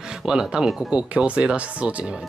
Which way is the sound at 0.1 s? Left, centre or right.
Centre.